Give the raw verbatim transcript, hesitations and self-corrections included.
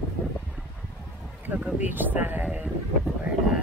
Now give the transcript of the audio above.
Cocoa Beach side, Florida.